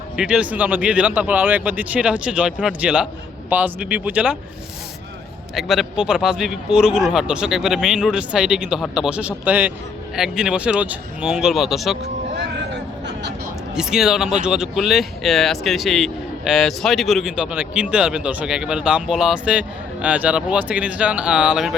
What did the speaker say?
Details কিন্তু আমরা দিয়ে দিলাম, তারপর আরও একবার দিচ্ছি। এটা হচ্ছে জয়পুরহাট জেলা, পাঁচবিবি উপজেলা, একবারে প্রপার পাঁচবিবি পৌর গরুর হাট দর্শক। একবারে মেইন রোডের সাইডে কিন্তু হাটটা বসে, সপ্তাহে একদিনে বসে, রোজ মঙ্গলবার দর্শক। স্ক্রিনে দেওয়া নাম্বার যোগাযোগ করলে আজকে সেই 6টি গরু কিন্তু আপনারা কিনতে পারবেন দর্শক। একেবারে দাম বলা আছে। যারা প্রবাস থেকে নিতে চান আলামিন।